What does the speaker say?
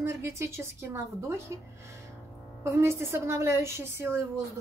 Энергетически на вдохе вместе с обновляющей силой воздуха.